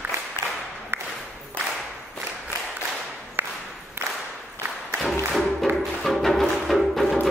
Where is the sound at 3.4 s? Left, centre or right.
Right.